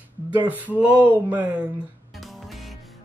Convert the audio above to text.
The flow, man.